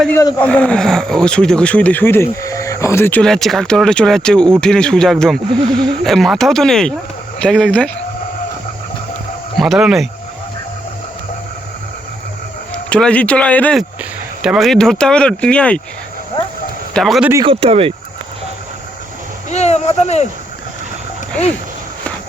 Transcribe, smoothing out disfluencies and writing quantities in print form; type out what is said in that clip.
ও শুই দে, শুই দে, শুই দে। ও তো চলে যাচ্ছে, কাকতলাটা চলে যাচ্ছে, উঠেনি সোজা একদম। এ, মাথাও তো নেই, দেখ দেখ দেখ, মাথাটাও নেই। চলে জি, চলে এদের ট্যাপাকে ধরতে হবে তো, নিয়ে আয়। ট্যাপাকে তো ঠিক করতে হবে। এ মাথা নেই। এই।